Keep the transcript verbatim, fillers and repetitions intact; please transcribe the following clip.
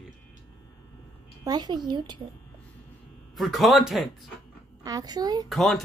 Why for YouTube? For content! Actually? Content.